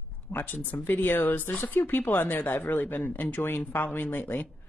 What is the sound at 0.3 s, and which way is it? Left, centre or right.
Speech, left.